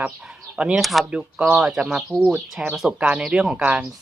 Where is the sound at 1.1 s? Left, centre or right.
Centre.